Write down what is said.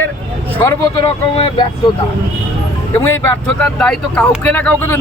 সর্বত রকমের ব্যর্থতা, এবং এই ব্যর্থতার দায়িত্ব কাউকে না কাউকে তো।